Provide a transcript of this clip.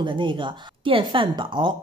的那个电饭煲。